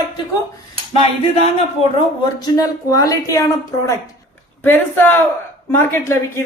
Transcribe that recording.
ப்ராடக்ட்டுக்கும் நான் இதுதாங்க போடுறோம். ஒரிஜினல் குவாலிட்டியான ப்ராடக்ட். பெருசா மார்க்கெட்ல விற்கிது.